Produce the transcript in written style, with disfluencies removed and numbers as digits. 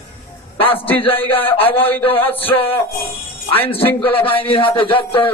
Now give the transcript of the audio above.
5টি জায়গায় অবৈধ অস্ত্র আইন শৃঙ্খলা বাহিনীর হাতে জব্দ।